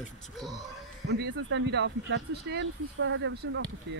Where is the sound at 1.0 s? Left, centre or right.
Right.